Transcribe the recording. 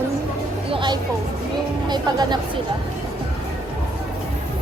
Yung iPhone. Yung may paganap sila.